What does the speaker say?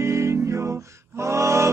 Niño.